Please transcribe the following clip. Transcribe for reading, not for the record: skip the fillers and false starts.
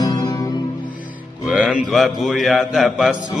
Quando a boiada passou.